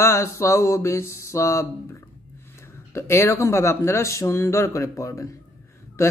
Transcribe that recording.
ওয়াতাওয়াসাউ বিস-সাবর। তো এরকম ভাবে আপনারা সুন্দর করে পড়বেন। তো।